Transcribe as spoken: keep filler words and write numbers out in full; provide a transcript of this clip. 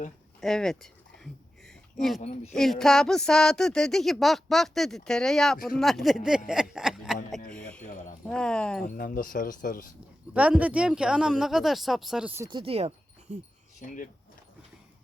Evet. İl, Ne yapalım, bir şeyler İltihabı sağdı, dedi ki bak bak dedi, tereyağı bunlar dedi. Ha, işte bilmeyen öyle yapıyorlar abla. He. Annem de sarı sarı. Ben de diyorum ki anam ne kadar sapsarı sütü diyorum. Şimdi.